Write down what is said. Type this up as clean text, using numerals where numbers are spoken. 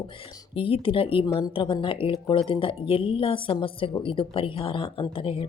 ಈ ದಿನ ಈ ಮಂತ್ರವನ್ನು ಹೇಳ್ಕೊಳ್ಳೋದ್ರಿಂದ ಎಲ್ಲ ಸಮಸ್ಯೆಗೂ ಇದು ಪರಿಹಾರ ಅಂತಲೇ.